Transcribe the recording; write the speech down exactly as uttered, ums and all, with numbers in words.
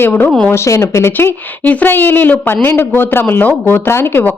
దేవుడు మోషేను పిలిచి, ఇశ్రాయేలీలు పన్నెండు గోత్రముల్లో గోత్రానికి.